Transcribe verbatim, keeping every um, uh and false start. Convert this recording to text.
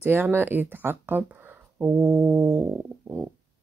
تاعنا يتعقم و.